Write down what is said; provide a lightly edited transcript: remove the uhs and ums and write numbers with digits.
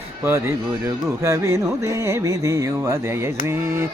പതിഗുരു Guha വിനുദേ വിധിയുവദയ Shri.